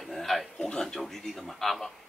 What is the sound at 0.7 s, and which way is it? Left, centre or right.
Speech, centre.